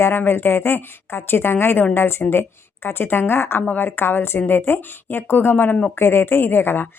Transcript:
మేడారం వెళ్తే అయితే ఖచ్చితంగా ఇది ఉండాల్సిందే. ఖచ్చితంగా అమ్మవారికి కావాల్సిందైతే ఎక్కువగా మనం మొక్కేదైతే ఇదే కదా.